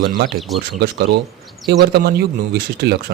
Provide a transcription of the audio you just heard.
માટે ઘોર સંઘર્ષ કરવો એ વર્તમાન યુગનું વિશિષ્ટ લક્ષણ.